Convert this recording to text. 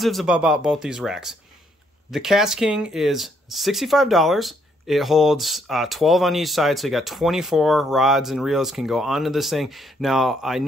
About both these racks. The KastKing is $65. It holds 12 on each side, so you got 24 rods and reels can go onto this thing. Now, I